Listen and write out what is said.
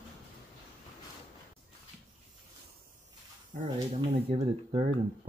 All right, I'm going to give it a third and